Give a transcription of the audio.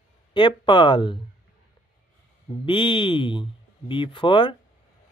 Apple. B, B for